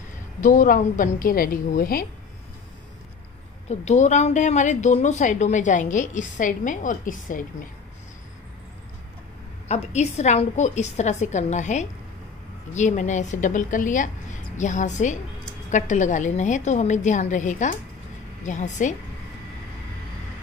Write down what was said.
दो राउंड बन के रेडी हुए हैं। तो दो राउंड है हमारे, दोनों साइडों में जाएंगे, इस साइड में और इस साइड में। अब इस राउंड को इस तरह से करना है। ये मैंने ऐसे डबल कर लिया, यहाँ से कट लगा लेना है, तो हमें ध्यान रहेगा यहाँ से।